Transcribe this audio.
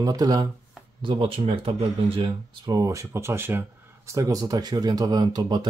Na tyle. Zobaczymy, jak tablet będzie sprawował się po czasie. Z tego, co tak się orientowałem, to bateria.